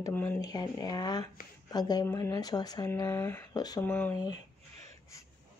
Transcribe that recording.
Teman lihat ya bagaimana suasana Lhokseumawe.